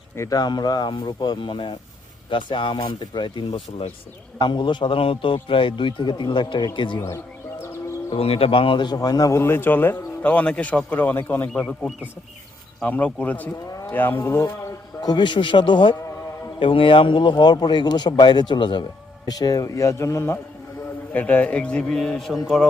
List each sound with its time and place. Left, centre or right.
0.3 s speech: left
2.8 s a man's voice: left
6.7 s speech: left
8.1 s speech: left
9.0 s a man's voice: left
9.4 s speech: left
11.4 s a man's voice: centre
13.7 s roaring cats: left
13.9 s speech: left
15.0 s a man's voice: left
19.2 s a man's voice: left
21.1 s a man's voice: left; by 22.7 s centre